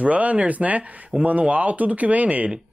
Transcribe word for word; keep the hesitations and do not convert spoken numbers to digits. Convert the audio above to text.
Runners, né? O manual, tudo que vem nele.